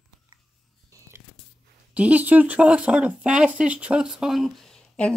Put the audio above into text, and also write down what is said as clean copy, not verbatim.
These two trucks are the fastest trucks on in